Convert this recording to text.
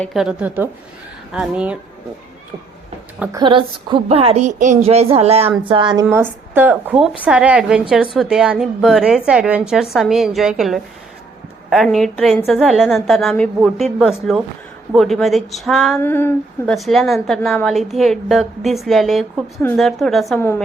करत होतो आणि खरंच खूप भारी एन्जॉय झाला आहे आमचा आणि मस्त खूप सारे ॲडव्हेंचर्स होते आणि बरेच ॲडव्हेंचर्स आम्ही एन्जॉय केलो. आणि ट्रेनचं झाल्यानंतर आम्ही बोटीत बसलो. बोटीमध्ये छान बसल्यानंतर ना आम्हाला इथे डक दिसलेले, खूप सुंदर थोडासा मुमेंट.